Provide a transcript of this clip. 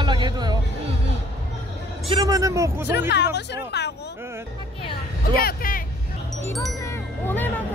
하게 해줘요. 싫으면은 뭐 싫음 말고, 싫음 말고. 예. 할게요. 오케이, 오케이. 이번에 오늘만큼.